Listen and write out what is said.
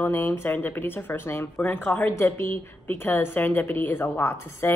Name, Serendipity is her first name. We're gonna call her Dippy because Serendipity is a lot to say.